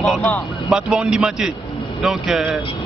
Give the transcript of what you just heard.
Bato baondima te. Donc.